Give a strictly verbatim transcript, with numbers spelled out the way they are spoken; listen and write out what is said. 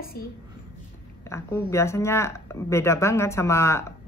Sih. Aku biasanya beda banget sama.